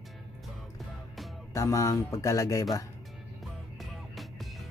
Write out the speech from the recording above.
Tamang pagkalagay ba.